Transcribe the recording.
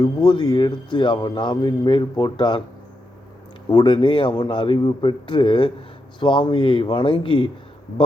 விபூதி எடுத்து அவன் நாவின் மேல் போட்டார். உடனே அவன் அறிவு பெற்று சுவாமியை வணங்கி.